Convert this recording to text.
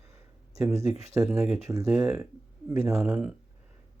Temizlik işlerine geçildi. Binanın